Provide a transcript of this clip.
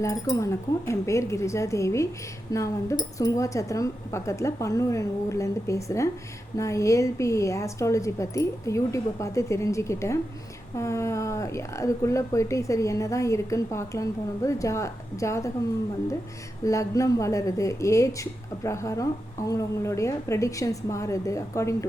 எல்லாருக்கும் வணக்கம். என் பேர் கிரிஜா தேவி. நான் வந்து சுங்குவார்சத்திரம் பக்கத்தில் பன்னூர் ஊர்லேருந்து பேசுகிறேன். நான் ஏஎல்பி ஆஸ்ட்ராலஜி பற்றி யூடியூப்பை பார்த்து தெரிஞ்சுக்கிட்டேன். அதுக்குள்ளே போயிட்டு சரி என்ன தான் இருக்குதுன்னு பார்க்கலான்னு போகும்போது ஜாதகம் வந்து லக்னம் வளருது, ஏஜ் பிரகாரம் அவங்கவுங்களுடைய ப்ரெடிக்ஷன்ஸ் மாறுது, அக்கார்டிங் டு.